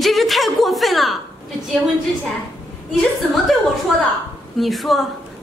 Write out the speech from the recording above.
真是太过分了！这结婚之前你是怎么对我说的？你说。